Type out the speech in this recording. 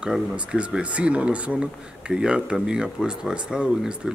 Cárdenas, que es vecino de la zona, que ya también ha estado en este